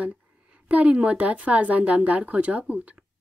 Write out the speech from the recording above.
در این مدت فرزندم در کجا بود؟